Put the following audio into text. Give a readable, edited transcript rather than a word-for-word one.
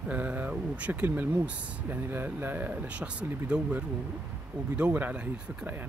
وبشكل ملموس يعني للشخص اللي بيدور وبيدور على هي الفكرة يعني.